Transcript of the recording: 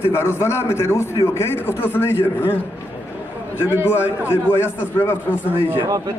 Rozwalamy ten ustrój, okej, tylko w którą stronę idziemy, nie? Żeby była jasna sprawa, w którą stronę idziemy.